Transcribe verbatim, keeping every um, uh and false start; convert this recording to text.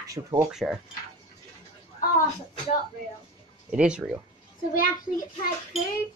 Actual talk show. Oh, so it's not real. It is real. So we actually get to make food?